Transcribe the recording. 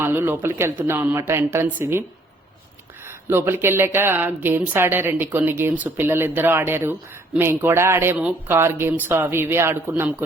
లోపలికి వెళ్తున్నాం అనమాట. ఎంట్రన్స్ ఇది. లోపలికి వెళ్ళాక గేమ్స్ ఆడారండి. కొన్ని గేమ్స్ పిల్లలు ఇద్దరు ఆడారు, మేము కూడా ఆడాము. కార్ గేమ్స్ అవి ఇవి ఆడుకున్నాం.